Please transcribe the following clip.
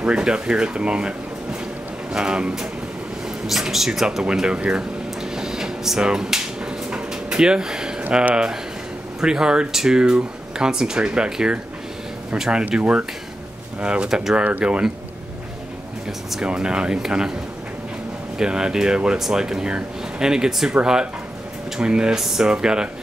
Rigged up here at the moment. Just shoots out the window here. So yeah, pretty hard to concentrate back here. I'm trying to do work with that dryer going. I guess it's going now. You can kind of get an idea of what it's like in here. And it gets super hot between this, so I've got to